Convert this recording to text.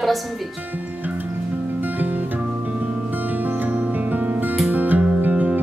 Próximo vídeo.